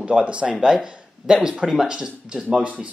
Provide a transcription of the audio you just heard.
Died the same day. That was pretty much just mostly.